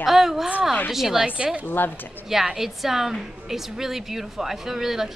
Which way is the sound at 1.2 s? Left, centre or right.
Right.